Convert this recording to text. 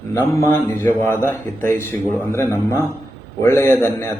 ನಮ್ಮ ನಿಜವಾದ ಹಿತೈಷಿಗಳು, ಅಂದರೆ ನಮ್ಮ ಒಳ್ಳೆಯದನ್ನೇ.